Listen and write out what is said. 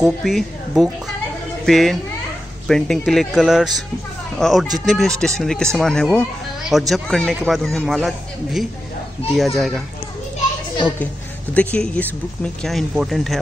Copy, book, pen, painting के लिए colours और जितने भी स्टेशनरी के सामान है वो, और जप करने के बाद उन्हें माला भी दिया जाएगा। ओके, तो देखिए इस बुक में क्या इम्पोर्टेंट है।